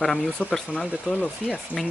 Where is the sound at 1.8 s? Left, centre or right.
Centre.